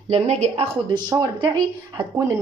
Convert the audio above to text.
لما اجي اخد الشاور بتاعي هتكون.